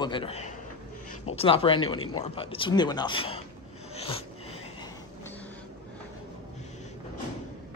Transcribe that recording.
Elevator. Well, it's not brand new anymore, but it's new enough.